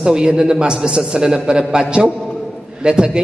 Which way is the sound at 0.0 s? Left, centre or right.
Centre.